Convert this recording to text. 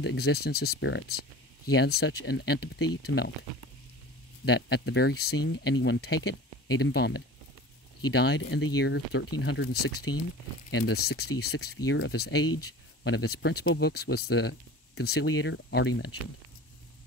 The existence of spirits. He had such an antipathy to milk that at the very seeing anyone take it, made him vomit. He died in the year 1316, in the 66th year of his age. One of his principal books was the Conciliator already mentioned.